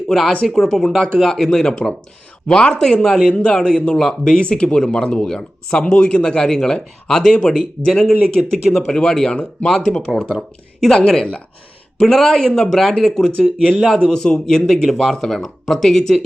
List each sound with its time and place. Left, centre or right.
0.1 s speech: centre
10.9 s speech: centre